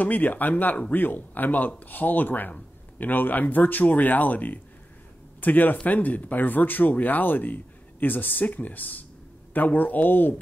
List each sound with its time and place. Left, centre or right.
0.0 s speech: left